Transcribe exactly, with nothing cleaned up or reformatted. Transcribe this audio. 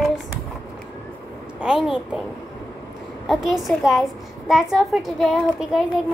Anything. Okay, so guys, that's all for today. I hope you guys like my